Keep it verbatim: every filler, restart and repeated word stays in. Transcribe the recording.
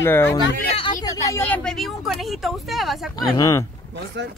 Un... Aquel día yo le pedí un conejito a usted, ¿se acuerda? Uh-huh.